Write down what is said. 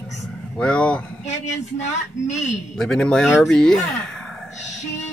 Well, It is not me. Living in my RV. She.